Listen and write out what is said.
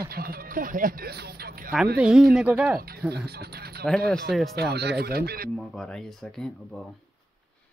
हामी त यहीँ हिँडेको कहाँ होइन, यस्तै यस्तै आउँछ गाइज होइन। म घर आइसकेँ अब।